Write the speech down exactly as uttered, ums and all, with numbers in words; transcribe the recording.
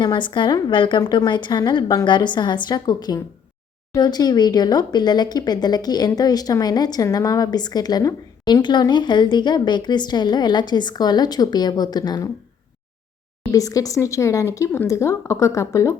నమస్కారం. Welcome to my channel బంగారు సహస్ర cooking. ఈరోజు ఈ వీడియోలో పిల్లలకి పెద్దలకి ఎంతో ఇష్టమైన చందమామ బిస్కెట్లను ఇంట్లోనే హెల్తీగా బేకరీ స్టైల్లో ఎలా చేసుకోవాలో చూపించబోతున్నాను. ఈ బిస్కెట్స్ని చేయడానికి ముందుగా ఒక కప్పులో